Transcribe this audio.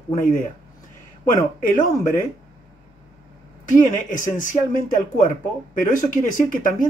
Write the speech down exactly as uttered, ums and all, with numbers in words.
Una idea. Bueno, el hombre tiene esencialmente al cuerpo, pero eso quiere decir que también